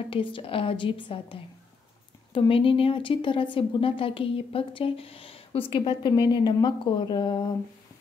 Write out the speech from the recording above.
Test अजीब सा आता है। तो मैंने इन्हें अच्छी तरह से भुना ताकि ये पक जाए। उसके बाद फिर मैंने नमक और।